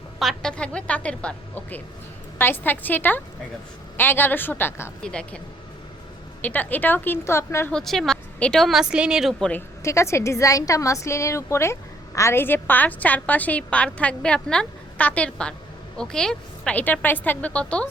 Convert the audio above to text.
পাড়টা থাকবে তাঁতের পাড়। ওকে, প্রাইস থাকছে এটা 1100 টাকা। দেখেন এটাও কিন্তু আপনার হচ্ছে এটাও মাসলিনের উপরে, ঠিক আছে? ডিজাইনটা মাসলিনের উপরে। আর এই যে পাড়, চারপাশে এই পাড় থাকবে আপনার তাঁতের পাড়। ওকে, এটার প্রাইস থাকবে কত?